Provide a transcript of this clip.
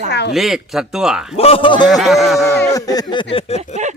เลขชัดตัว